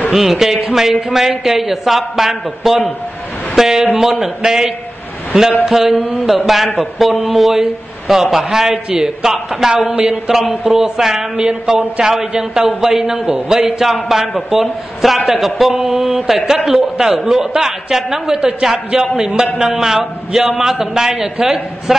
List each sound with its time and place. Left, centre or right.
0.1 s a man's voice: centre